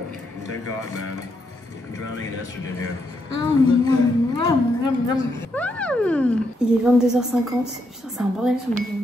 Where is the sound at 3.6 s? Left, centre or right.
Centre.